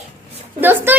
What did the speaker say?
दोस्तों।